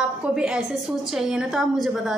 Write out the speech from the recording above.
आपको भी ऐसे शूज़ चाहिए ना तो आप मुझे बता।